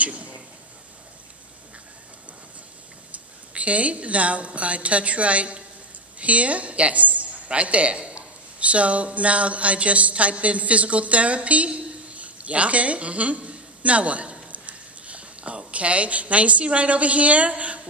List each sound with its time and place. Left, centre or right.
3.1 s a woman's voice: right